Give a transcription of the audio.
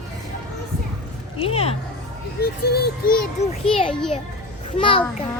Є. Дивіться, які духи є. Хмалка.